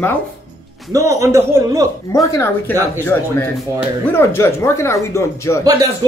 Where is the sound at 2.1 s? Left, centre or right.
Centre.